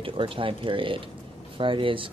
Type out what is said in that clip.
Or time period. Friday is.